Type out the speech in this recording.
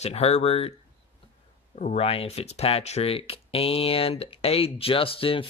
Herbert, Ryan Fitzpatrick, and a Justin